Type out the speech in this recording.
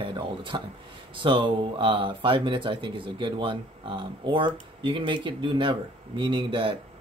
All the time. So 5 minutes, I think, is a good one. Or you can make it do never, meaning that